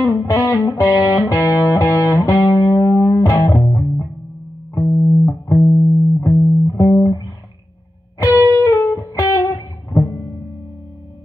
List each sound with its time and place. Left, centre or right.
0.3 s music: left
4.8 s music: left
5.2 s music: left
5.7 s music: centre
6.2 s music: left
7.1 s music: left
8.2 s music: left